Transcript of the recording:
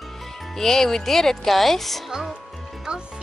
Yay, we did it, guys. Oh.